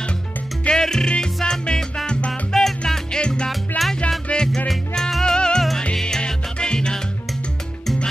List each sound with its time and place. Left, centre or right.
0.7 s music: centre
2.5 s music: centre
2.9 s music: centre
3.4 s music: centre
4.3 s music: left
5.2 s music: centre